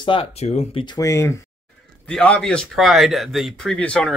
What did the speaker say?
Thought to between the obvious pride the previous owner